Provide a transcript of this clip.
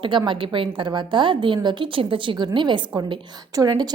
మగ్గిపోయిన తర్వాత దీనిలోకి చింత చిగురిని వేసుకోండి. చూడండి.